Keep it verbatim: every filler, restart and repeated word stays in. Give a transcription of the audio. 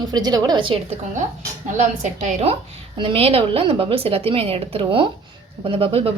ஃப்ரிட்ஜில் கூட வச்சு எடுத்துக்கோங்க, நல்லா வந்து செட் ஆயிரும். அந்த மேலே உள்ள அந்த பபிள்ஸ் எல்லாத்தையுமே எடுத்துருவோம். அப்போ அந்த பபுள் பபுள்.